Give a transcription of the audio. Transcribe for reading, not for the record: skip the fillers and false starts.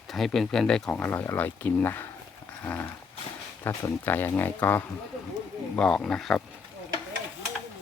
ให้เพื่อนๆได้ของอร่อยๆกินนะ ถ้าสนใจยังไงก็ บอกนะครับ